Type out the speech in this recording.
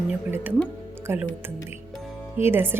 పుణ్యఫలితము కలుగుతుంది. ఈ దసరా.